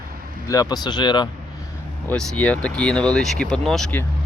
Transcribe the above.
Для пасажира. Ось є такі невеличкі подножки.